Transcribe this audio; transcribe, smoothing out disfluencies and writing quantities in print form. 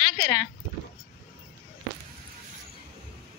कर. हा.